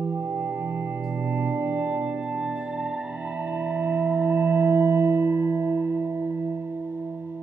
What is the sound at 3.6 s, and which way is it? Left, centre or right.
Singing bowl, right.